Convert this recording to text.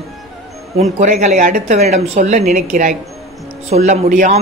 உன் குறைகளை அடுத்தவரிடம் சொல்ல நினைக்கிறாய். சொல்ல முடியாமல்.